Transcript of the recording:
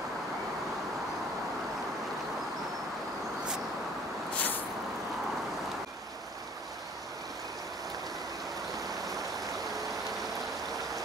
(no speech)